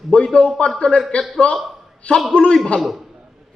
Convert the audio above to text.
বৈধ উপার্জনের ক্ষেত্র সবগুলোই ভালো।